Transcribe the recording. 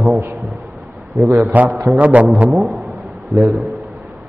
వస్తుంది. మీకు యథార్థంగా బంధము లేదు.